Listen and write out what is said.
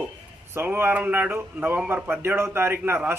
సోమవారం నాడు నవంబర్ 17వ తారీఖున రాష్ట్ర